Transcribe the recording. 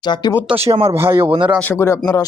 চাকরি প্রত্যাশী আমার ভাই ও বোনেরা, আশা করি আপনারা